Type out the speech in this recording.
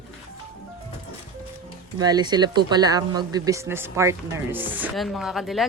Bali sila po pala ang magbi-business partners. Yan mga kadilag.